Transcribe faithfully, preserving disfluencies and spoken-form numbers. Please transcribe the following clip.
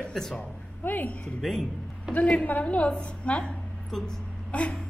Oi, pessoal. Oi. Tudo bem? Tudo lindo, maravilhoso, né? Tudo.